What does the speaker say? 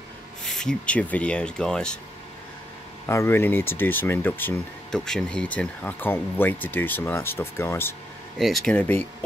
Future videos, guys. I really need to do some induction heating. I can't wait to do some of that stuff, guys. It's going to be